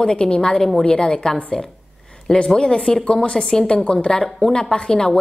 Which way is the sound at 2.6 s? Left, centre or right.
Left.